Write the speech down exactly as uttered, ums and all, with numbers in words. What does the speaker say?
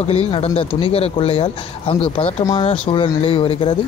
நடந்த துணிகர கொள்ளையால் அங்கு பதற்றமான சூழல் நிலவி வருகிறது.